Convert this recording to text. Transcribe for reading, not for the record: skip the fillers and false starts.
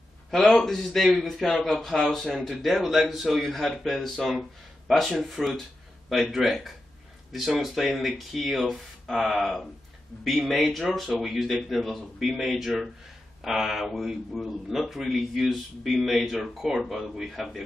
Hello, this is David with Piano Clubhouse, and today I would like to show you how to play the song Passionfruit by Drake. This song is played in the key of B major, so we use the accidentals of B major. We will not really use B major chord, but we have the